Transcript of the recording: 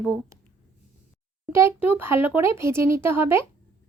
এটা একটু ভালো করে ভেজে নিতে হবে।